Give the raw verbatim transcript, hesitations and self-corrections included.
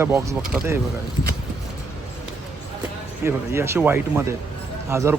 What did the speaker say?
Box बघतात हे बघा. हे बघा, ही अशी व्हाईटमध्ये हजार.